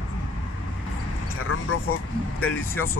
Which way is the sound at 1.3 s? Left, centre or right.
Left.